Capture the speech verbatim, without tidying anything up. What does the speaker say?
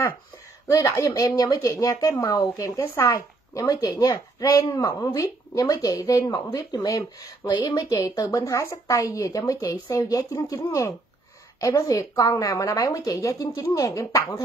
Ghi rõ giùm em nha mấy chị nha, cái màu kèm cái size nha mấy chị nha. Ren mỏng vip nha mấy chị, ren mỏng vip giùm em. Nghĩ mấy chị từ bên Thái xách tay về cho mấy chị sale giá chín mươi chín ngàn. Em nói thiệt, con nào mà nó bán mấy chị giá chín mươi chín ngàn em tặng thêm.